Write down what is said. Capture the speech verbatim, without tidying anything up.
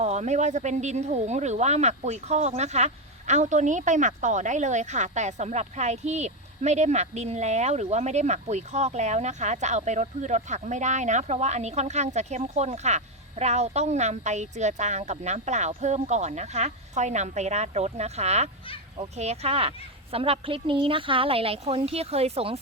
ไม่ว่าจะเป็นดินถุงหรือว่าหมักปุ๋ยคอกนะคะ เอาตัวนี้ไปหมักต่อได้เลยค่ะ แต่สำหรับใครที่ไม่ได้หมักดินแล้ว หรือว่าไม่ได้หมักปุ๋ยคอกแล้วนะคะ จะเอาไปรดพืชรดผักไม่ได้นะ เพราะว่าอันนี้ค่อนข้างจะเข้มข้นค่ะ เราต้องนำไปเจือจางกับน้ำเปล่าเพิ่มก่อนนะคะ ค่อยนำไปราดรดนะคะ โอเคค่ะสำหรับคลิปนี้นะคะ หลาย ๆ คนที่เคยสง